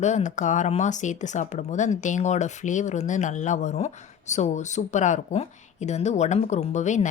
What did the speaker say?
அந்த காரமாக சேர்த்து சாப்பிடும்போது அந்த தேங்காயோட ஃப்ளேவர் வந்து நல்லா வரும். ஸோ சூப்பராக இருக்கும். இது வந்து உடம்புக்கு ரொம்பவே.